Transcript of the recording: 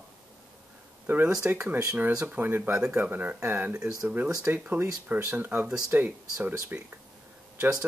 The real estate commissioner is appointed by the governor and is the real estate police person of the state, so to speak. Just